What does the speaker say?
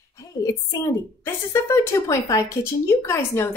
Hey, it's Sandy. This is the Food 2.5 Kitchen. You guys know